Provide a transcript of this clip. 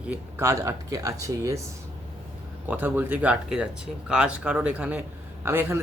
কাজ আটকে আছে, ইয়েস, কথা বলতে গিয়ে আটকে যাচ্ছে কাজ। কারোর এখানে আমি এখানে।